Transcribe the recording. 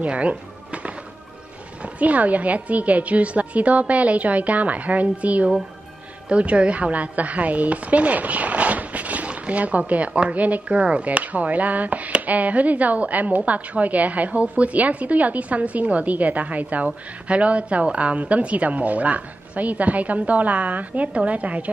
樣。之後又係一支嘅 juice 啦，士多啤梨再加埋香蕉，到最後啦就係 spinach 呢一個嘅 Organic Girl 嘅菜啦。佢哋就冇白菜嘅喺 Whole Foods，有陣時都有啲新鮮嗰啲嘅，但係就係咯，就今次就冇啦，所以就係咁多啦。呢一度咧就係將。